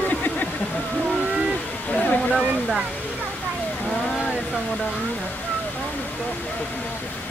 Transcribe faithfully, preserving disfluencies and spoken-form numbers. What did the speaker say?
餌もらうんだ。ああ、餌もらうんだ。